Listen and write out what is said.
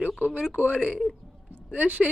এরকমের করে। সেই।